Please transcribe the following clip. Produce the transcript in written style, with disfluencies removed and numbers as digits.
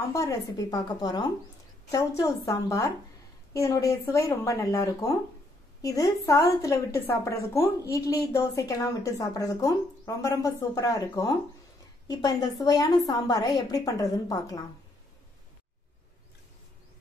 Sambar recipe பார்க்க போகிறோம். சௌ சௌ சாம்பார். இதனுடைய சுவை ரொம்ப நல்லா இருக்கும். இது சாதத்தில் விட்டு சாப்பிட்றதுக்கும் இட்லி தோசைக்கெல்லாம் விட்டு சாப்பிட்றதுக்கும் ரொம்ப ரொம்ப சூப்பராக இருக்கும். இப்போ இந்த சுவையான சாம்பாரை எப்படி பண்ணுறதுன்னு பார்க்கலாம்.